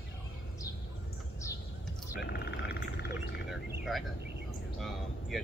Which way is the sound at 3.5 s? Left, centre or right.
Centre.